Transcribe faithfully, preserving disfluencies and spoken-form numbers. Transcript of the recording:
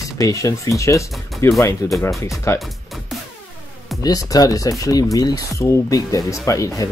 Dissipation features built right into the graphics card. This card is actually really so big that despite it having